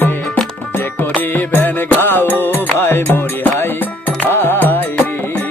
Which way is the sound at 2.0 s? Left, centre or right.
Left.